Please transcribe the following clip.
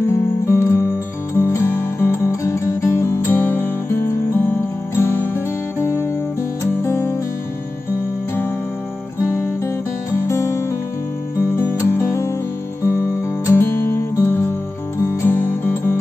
(no speech)